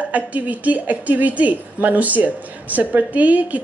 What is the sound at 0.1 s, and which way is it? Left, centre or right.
Speech, right.